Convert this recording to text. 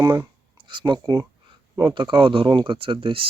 В смаку. Ну, така от гронка, це десь.